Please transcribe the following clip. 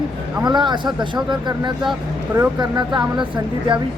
आम्हाला असा दशावतार करण्याचा प्रयोग करण्याचा आम्हाला संधी द्यावी.